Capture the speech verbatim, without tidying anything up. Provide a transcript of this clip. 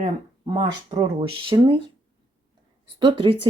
Маш пророщений сто тридцять.